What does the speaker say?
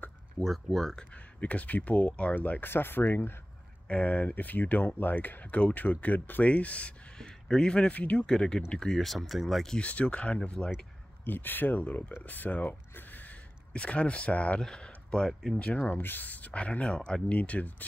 work, work, because people are like suffering. And if you don't like go to a good place, or even if you do get a good degree or something, like you still kind of like eat shit a little bit. So it's kind of sad, but in general, I'm just, I don't know. I need to